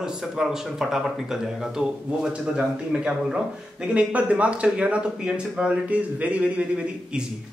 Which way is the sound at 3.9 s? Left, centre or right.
Centre.